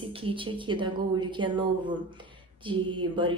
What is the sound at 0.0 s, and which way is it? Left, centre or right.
Speech, right.